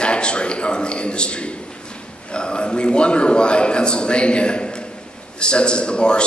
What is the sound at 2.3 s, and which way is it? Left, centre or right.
A man's voice, left.